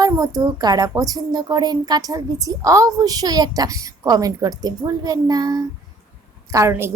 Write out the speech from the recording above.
মতো কারা পছন্দ করেন কাঁঠাল বিচি অবশ্যই একটা কমেন্ট করতে ভুলবেন না, কারণ।